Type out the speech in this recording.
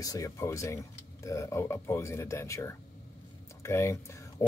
Opposing the denture. Okay?